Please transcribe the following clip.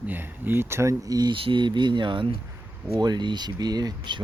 예, 2022년 5월 22일.